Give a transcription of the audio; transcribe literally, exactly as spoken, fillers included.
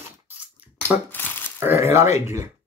È la legge.